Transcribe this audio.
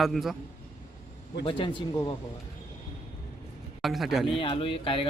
नाव तुमचं? बचन सिंग गोबा पवार. मागणीसाठी आले? आम्ही आलो. कार्यकाळ.